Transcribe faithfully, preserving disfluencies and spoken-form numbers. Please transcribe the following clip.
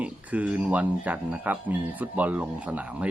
คืนวันจันทร์นะครับ มีฟุตบอลลงสนามให้